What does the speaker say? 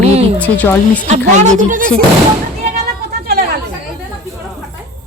দিচ্ছে, জল মিষ্টি খাইয়ে দিচ্ছে।